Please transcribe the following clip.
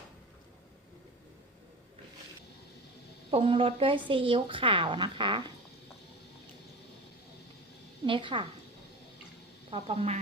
ปรุงรสด้วยซีอิ๊วขาวนะคะ นี่ค่ะ พอประมาณ